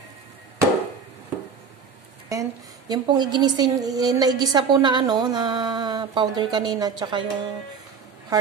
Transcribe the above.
And yung pong naigisa po na ano, na powder kanina, tsaka yung